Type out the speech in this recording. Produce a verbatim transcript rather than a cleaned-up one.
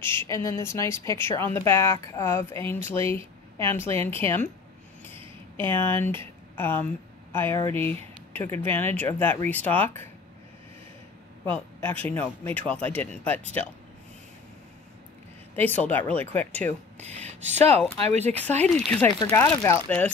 And then this nice picture on the back of Ainsley, Ansley and Kim. And um, I already took advantage of that restock. Well, actually, no, May twelfth I didn't, but still. They sold out really quick, too. So I was excited because I forgot about this.